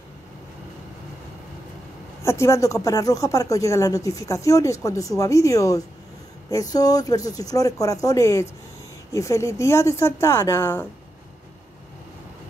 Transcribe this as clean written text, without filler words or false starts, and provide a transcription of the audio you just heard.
Activando campana roja para que os lleguen las notificaciones cuando suba vídeos. Besos, versos y flores, corazones. Y feliz día de Santa Ana.